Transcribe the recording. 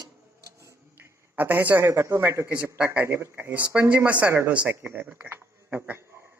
आता ह्याच्यावर हे का टोमॅटो केचप टाकायले बरं का. हे स्पंजी मसाला डोसा केलाय बरं का. हो का.